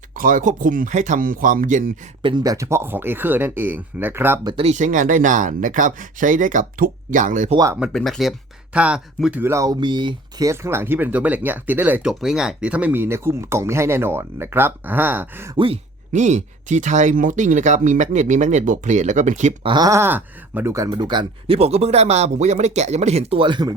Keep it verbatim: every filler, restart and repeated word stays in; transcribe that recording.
คอยควบคุมให้ทำความเย็นเป็นแบบเฉพาะของ Anker นั่นเองนะครับแบตเตอรี่ใช้งานได้นานนะครับ ใช้ได้กับทุกอย่างเลยเพราะว่ามันเป็น MagSafe ถ้ามือถือเรามีเคสข้างหลังที่เป็นตัวแม่เหล็กเนี่ยติดได้เลยจบง่ายๆหรือถ้าไม่มีในคุ้มกล่องมีให้แน่นอนนะครับอ่าอุ้ยนี่ T-Type mounting นะครับ มี magnet มี magnet บวก plate แล้วก็เป็นคลิปอ่ามาดูกันมาดูกัน นี่ผมก็เพิ่งได้มา ผมก็ยังไม่ได้แกะยังไม่ได้เห็นตัวเลยเหมือน